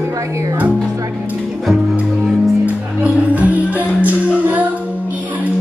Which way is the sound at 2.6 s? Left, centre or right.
Right.